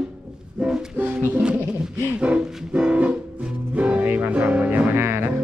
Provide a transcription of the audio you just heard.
Đây văn phòng của Yamaha đó.